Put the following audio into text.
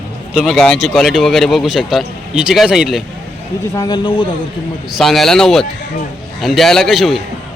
तुम्ही गायांची क्वालिटी वगैरे बघू शकता. हिची काय सांगितले? तिची सांगायला 90,000 किंमत आहे. सांगायला 90. हो. आणि द्यायला कशी होईल?